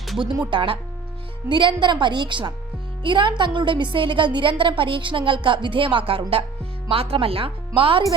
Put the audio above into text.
ബുദ്ധിമുട്ടാണ്. നിരന്തരം പരീക്ഷണം. ഇറാൻ തങ്ങളുടെ മിസൈലുകൾ നിരന്തരം പരീക്ഷണങ്ങൾക്ക് വിധേയമാക്കാറുണ്ട്. മാത്രമല്ല, മാറി.